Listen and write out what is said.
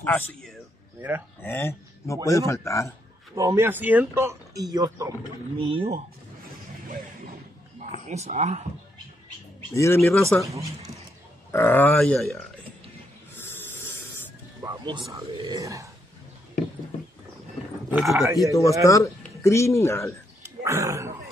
Así es, mira. No puede faltar. Tome asiento y yo tomo el mío. Bueno, vamos a... Mire, mi raza. Ay, ay, ay. Vamos a ver. Este taquito va a estar criminal.